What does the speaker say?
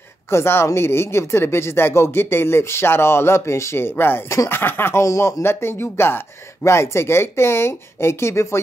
Because I don't need it. He can give it to the bitches that go get their lips shot all up and shit. Right. I don't want nothing you got. Right. Take everything and keep it for